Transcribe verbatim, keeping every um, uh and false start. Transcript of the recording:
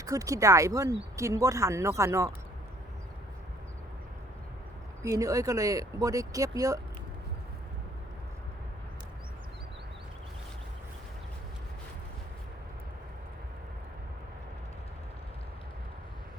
คือคิดได้เพิ่นกินบ่ทันเนาะค่ะเนาะ ปีนี้เอ้ยก็เลยบ่ได้เก็บเยอะ